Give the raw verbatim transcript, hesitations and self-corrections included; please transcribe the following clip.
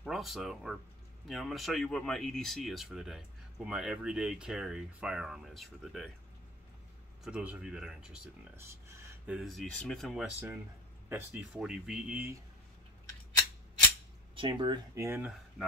We're also, or, you know, I'm gonna show you what my E D C is for the day, what my everyday carry firearm is for the day, for those of you that are interested in this. It is the Smith and Wesson S D forty V E, chambered in